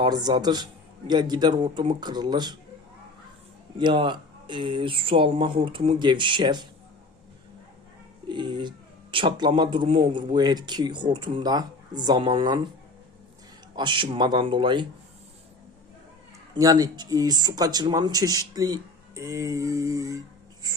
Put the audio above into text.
Arızadır. Ya gider hortumu kırılır ya su alma hortumu gevşer. Çatlama durumu olur bu her iki hortumda zamanla aşınmadan dolayı. Yani su kaçırmanın çeşitli.